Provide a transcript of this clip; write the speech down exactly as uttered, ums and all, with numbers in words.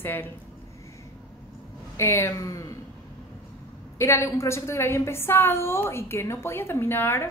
Él. Eh, era un proyecto que había empezado y que no podía terminar.